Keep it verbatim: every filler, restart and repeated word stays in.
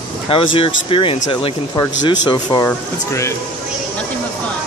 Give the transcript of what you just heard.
How was your experience at Lincoln Park Zoo so far? It's great. Nothing but fun.